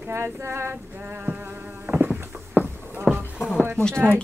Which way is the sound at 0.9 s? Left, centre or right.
Right.